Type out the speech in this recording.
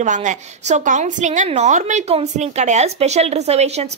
So கவுன்சிலிங்னா normal counselling கிடையாது, special reservations.